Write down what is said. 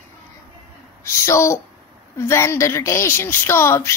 So when the rotation stops,